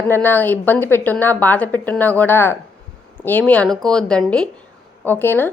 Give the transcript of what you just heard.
ఎవరినైనా ఇబ్బంది పెట్టున్నా బాధ పెట్టున్నా కూడా ఏమీ అనుకోవద్దండి, ఓకేనా?